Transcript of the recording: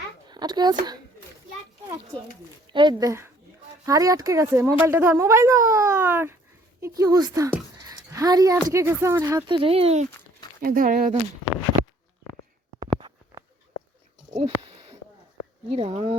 আটকে গেছে। এই দে, হাড়ি আটকে গেছে। মোবাইলটা ধর, মোবাইল ধর। এ কি অবস্থা, হাড়ি আটকে গেছে আমার হাতে রে। এ ধর, এ ধর। উফ, কি রাম।